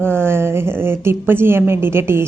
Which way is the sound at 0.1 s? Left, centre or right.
Right.